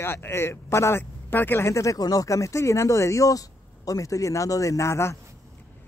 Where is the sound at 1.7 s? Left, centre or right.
Left.